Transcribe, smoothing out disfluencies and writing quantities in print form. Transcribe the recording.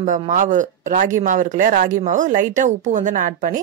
நம்ம மாவு ராகி மாவு இருக்கு இல்லையா, ராகி மாவு லைட்டாக உப்பு வந்து நான் ஆட் பண்ணி.